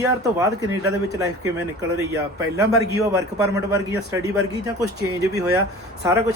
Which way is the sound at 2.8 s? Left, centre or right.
Right.